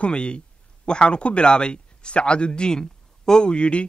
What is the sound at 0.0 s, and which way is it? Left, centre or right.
A man's voice, left.